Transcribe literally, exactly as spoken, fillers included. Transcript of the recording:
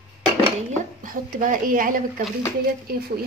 ديت. بحط بقى إيه علب الكبريت ديت إيه فوقيها.